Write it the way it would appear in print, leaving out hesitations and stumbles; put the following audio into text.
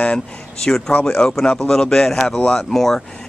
She would probably open up a little bit, have a lot more